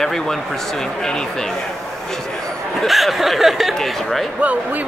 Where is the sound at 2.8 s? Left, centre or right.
Centre.